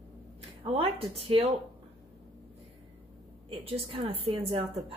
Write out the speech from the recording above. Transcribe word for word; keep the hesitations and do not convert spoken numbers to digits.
I like to tilt. It just kind of thins out the